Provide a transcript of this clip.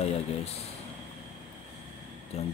Ya guys. Dan